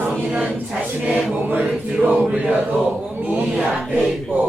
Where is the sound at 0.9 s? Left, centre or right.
Right.